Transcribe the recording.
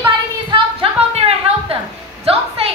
Anybody needs help, jump out there and help them. Don't say